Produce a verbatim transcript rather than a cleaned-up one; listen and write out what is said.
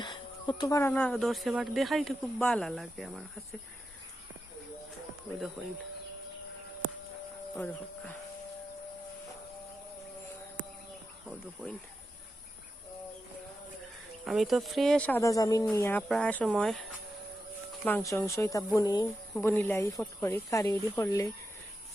কতবার আনা ধরছে, বাট দেখাইতে খুব ভালো লাগে আমার কাছে। ওই দেখুন, ওই দেখো, ওই দেখুন। আমি তো ফ্রেশ আদা জামিন নিয়া প্রায় সময় মাংস অংশ এটা বনি বনিলাই ফট করে কারি উড়ি করলে।